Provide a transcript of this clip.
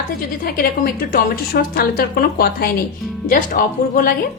সাথে যদি থাকে এরকম একটু টমেটো সস, তাহলে তো আর কোনো কথাই নেই, জাস্ট অপূর্ব লাগে।